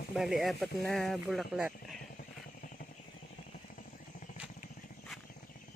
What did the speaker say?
Bali, apat na bulaklak.